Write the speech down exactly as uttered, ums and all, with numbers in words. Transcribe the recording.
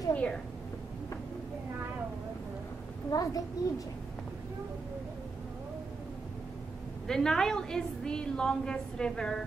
Here. The Nile River. That's the Egypt. The Nile is the longest river.